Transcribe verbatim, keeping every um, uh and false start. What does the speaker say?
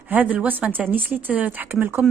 هذه الوصفة نتاع نيسلي تحكم لكم.